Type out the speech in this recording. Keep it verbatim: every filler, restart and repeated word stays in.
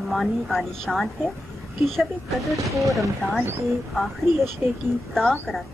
फरमाने आलीशान है कि शब कदर को रमज़ान के आखिरी अशरे की ताक रात।